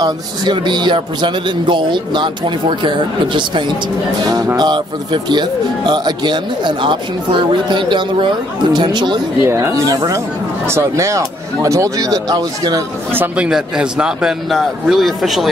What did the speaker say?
This is going to be presented in gold, not 24 karat, but just paint for the 50th. Again, an option for a repaint down the road, potentially. Yeah. You never know. So now, I told you that I was going to, something that has not been really officially